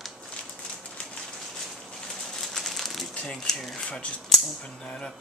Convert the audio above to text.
Let me think here if I just open that up.